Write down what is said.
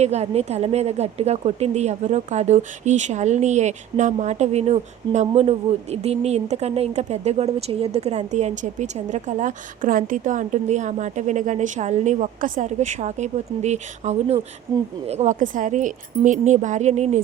గారిని తల మీద గట్టిగా కొట్టింది ఎవరో కాదు, ఈ శాలినియే. నా మాట విను, నమ్ము నువ్వు. దీన్ని ఇంతకన్నా ఇంకా పెద్ద గొడవ చేయొద్దు క్రాంతి అని చెప్పి చంద్రకళ క్రాంతితో అంటుంది. ఆ మాట వినగానే శాలిని ఒక్కసారిగా షాక్ అయిపోతుంది. అవును, ఒకసారి నీ భార్యని.